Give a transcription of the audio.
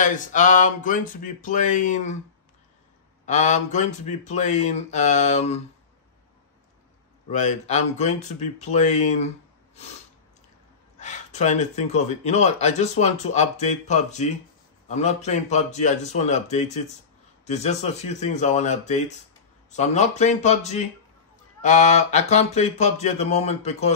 Guys, I'm going to be playing, right, I'm going to be playing, trying to think of it. You know what? I just want to update PUBG. I'm not playing PUBG. I just want to update it. There's just a few things I want to update. So I'm not playing PUBG. I can't play PUBG at the moment because